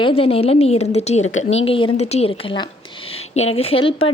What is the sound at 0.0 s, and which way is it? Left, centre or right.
A woman's voice, centre.